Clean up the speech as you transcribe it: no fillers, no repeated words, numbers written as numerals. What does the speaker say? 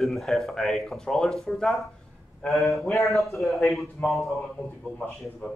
Didn't have a controller for that. We are not able to mount on multiple machines, but